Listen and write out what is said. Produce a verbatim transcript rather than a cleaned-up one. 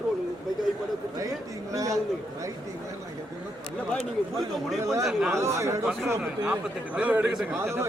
பைக்காய் படம் கொடுத்தீங்க. நீங்க அளந்தீங்க. ரைட்டிங்ல நான் எதுவுமே இல்ல பாய், நீங்க கொடுக்க முடிவு பண்ணிட்டீங்க. நாற்பத்தெட்டு பேர். அளவு.